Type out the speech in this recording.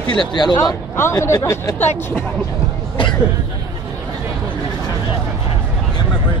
Till efter, jag lovar. Ja, men det är bra. Tack.